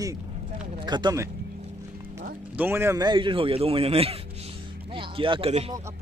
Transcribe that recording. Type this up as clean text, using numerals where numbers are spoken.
खत्म है। 2 महीने में मैं इरिटेट हो गया, 2 महीने में क्या करे।